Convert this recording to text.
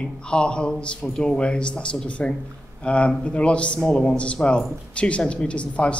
Holes for doorways, that sort of thing. But there are a lot of smaller ones as well, 2 centimetres and 5